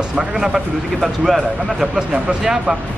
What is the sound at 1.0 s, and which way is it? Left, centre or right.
Speech, centre.